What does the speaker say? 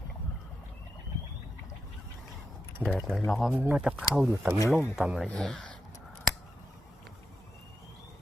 แดดมันร้อนน่าจะเข้าอยู่ตามร่มตามอะไรอย่างเงี้ย